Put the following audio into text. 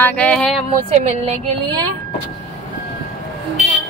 आ गए हैं अम्मू से मिलने के लिए।